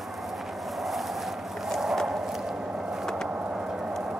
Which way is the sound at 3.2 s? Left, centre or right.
Right.